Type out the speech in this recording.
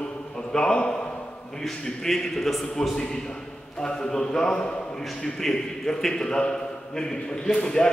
Atgal, grįžtu į priekį, tada sukuosi į kitą. Atvedu atgal, grįžtu į priekį. Ir taip tada irgi atlieku.